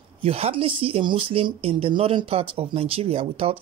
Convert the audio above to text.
You hardly see a Muslim in the northern part of Nigeria without